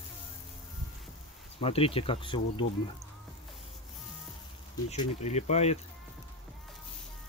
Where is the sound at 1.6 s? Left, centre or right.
Centre.